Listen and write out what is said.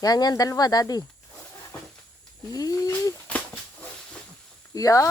Yan, yan, dalawa, daddy. Yee. Yeah.